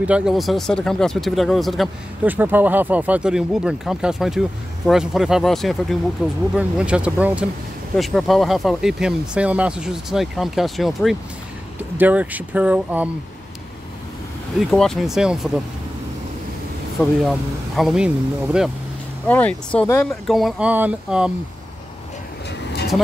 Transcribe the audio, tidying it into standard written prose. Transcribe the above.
Yellow Comcast, TV.com, Derek Shapiro Power Half Hour, 5:30 in Woburn, Comcast 22, Verizon 45, RCN 15, Woodvilles, Woburn, Winchester, Burlington. Derek Shapiro Power Half Hour, 8 p.m. in Salem, Massachusetts tonight, Comcast Channel 3. Derek Shapiro, you can watch me in Salem for the Halloween over there. All right, so then going on tonight.